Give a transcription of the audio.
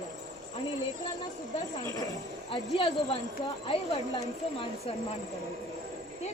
आणि लेकरांना सुद्धा सांगते, आजी आजोबांचं, आई वडिलांचं मान सन्मान करायचं. ते.